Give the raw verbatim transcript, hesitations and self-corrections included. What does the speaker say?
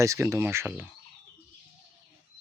Size কিন্তু মাশাআল্লাহ।